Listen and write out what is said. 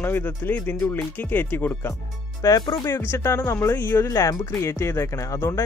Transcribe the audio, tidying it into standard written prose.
വിധത്തിൽ ഇതിന്റെ ഉള്ളിലേക്ക് കയറ്റി കൊടുക്കാം. പേപ്പർ ഉപയോഗിച്ചിട്ടാണ് നമ്മൾ ഈ ഒരു ലാമ്പ് ക്രിയേറ്റ് ചെയ്തേക്കണേ. അതുകൊണ്ട്.